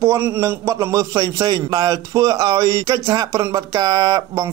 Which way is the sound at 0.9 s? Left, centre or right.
Right.